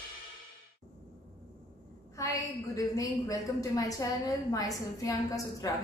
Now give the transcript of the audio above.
Hi, good evening. Welcome to my channel. Myself Priyanka Sutra.